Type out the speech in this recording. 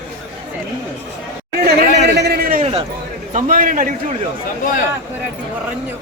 സംഭവം എങ്ങനെയുണ്ട്? അടിപിടിച്ച് പൊളിച്ചോ?